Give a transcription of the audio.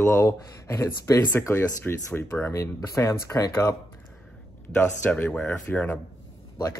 Low, and it's basically a street sweeper. I mean, the fans crank up, dust everywhere. If you're in a